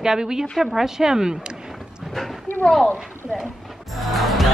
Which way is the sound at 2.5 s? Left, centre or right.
Left.